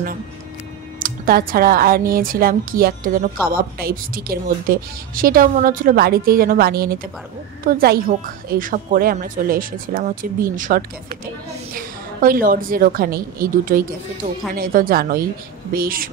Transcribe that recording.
তাছাড়া আর নিয়েছিলাম কি একটা যেন কাবাব টাইপ স্টিকের মধ্যে, সেটাও মনে হচ্ছিলো বাড়িতেই যেন বানিয়ে নিতে পারবো। তো যাই হোক, এইসব করে আমরা চলে এসেছিলাম হচ্ছে বিনশট ক্যাফেতে, ওই লর্ডসের ওখানেই এই দুটোই ক্যাফে। তো ওখানে তো জানোই বেশ।